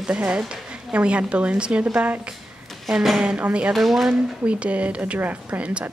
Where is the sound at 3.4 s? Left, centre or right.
Right.